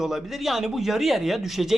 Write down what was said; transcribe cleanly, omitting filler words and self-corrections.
olabilir. Yani bu yarı yarıya düşecek.